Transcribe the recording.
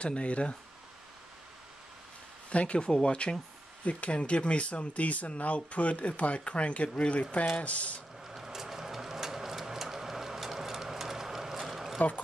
Alternator. Thank you for watching. It can give me some decent output if I crank it really fast. Of